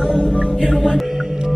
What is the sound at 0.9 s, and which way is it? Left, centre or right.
Music, centre.